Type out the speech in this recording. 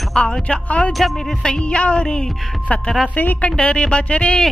आजा आजा मेरे सैयारे, 17 से कंडरे बजरे।